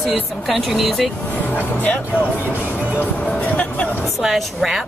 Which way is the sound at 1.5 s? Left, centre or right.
Left.